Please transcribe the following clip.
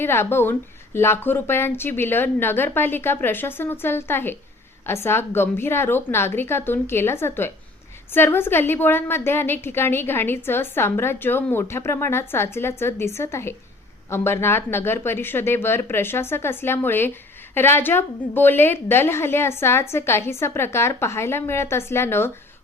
राबवून लाखो रुपयांची बिलं नगरपालिका प्रशासन उचलत आहे, असा गंभीर आरोप नागरिकातून केला जातोय. सर्वच गल्लीबोळांमध्ये अनेक ठिकाणी घाणीचं साम्राज्य मोठ्या प्रमाणात साचल्याचं दिसत आहे. अंबरनाथ नगर परिषदेवर प्रशासक असल्यामुळे राजा बोले दल हले असाच काहीसा प्रकार पाहायला मिळत असल्यानं.